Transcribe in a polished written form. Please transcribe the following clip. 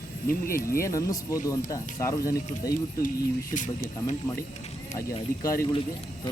ನಿಮಗೆ ಏನು ಅನ್ನಿಸ್ಬೋದು ಅಂತ ಸಾರ್ವಜನಿಕರು ದಯವಿಟ್ಟು ಈ ವಿಷಯದ ಬಗ್ಗೆ ಕಮೆಂಟ್ ಮಾಡಿ. ಹಾಗೆ ಅಧಿಕಾರಿಗಳಿಗೆ.